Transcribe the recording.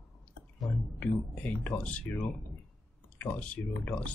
128.0.0.